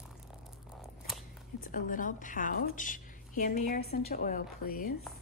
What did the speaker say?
It's a little pouch. Hand me your essential oil, please.